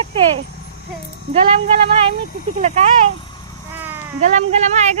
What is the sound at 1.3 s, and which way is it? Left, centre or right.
Speech, right.